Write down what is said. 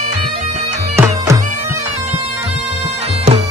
(no speech)